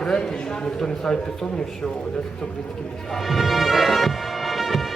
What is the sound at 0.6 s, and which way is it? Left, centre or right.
Speech, centre.